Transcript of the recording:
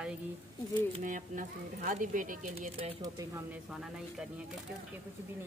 आएगी। जी। मैं अपना सूट हादी बेटे के लिए तो है शॉपिंग हमने सोना नहीं करनी है क्योंकि उसके कुछ भी नहीं।